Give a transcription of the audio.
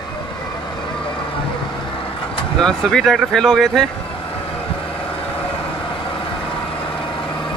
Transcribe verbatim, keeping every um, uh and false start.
सभी tractor fail हो गए थे।